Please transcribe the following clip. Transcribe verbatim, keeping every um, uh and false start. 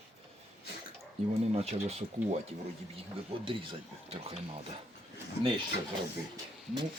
І вони наче високуваті, вроді б їх би подрізати трохи треба. Нижче зробити. Ну,